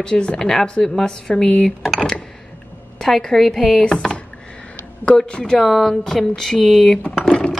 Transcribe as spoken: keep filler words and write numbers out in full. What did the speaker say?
Which is an absolute must for me. Thai curry paste, gochujang, kimchi.